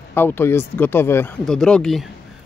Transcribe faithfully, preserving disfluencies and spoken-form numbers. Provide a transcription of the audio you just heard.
Auto jest gotowe do drogi.